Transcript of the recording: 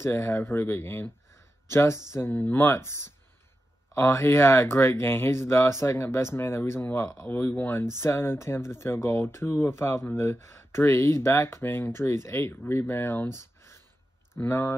Had a pretty good game. Justin Mutts, he had a great game. He's the second best man. The reason why we won. 7 of 10 for the field goal, 2 of 5 from the three. He's back being threes, 8 rebounds, 9.